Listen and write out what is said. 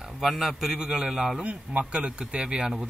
வண்ண பிரிவுகளினாலும் மக்களுக்கு தேவையான.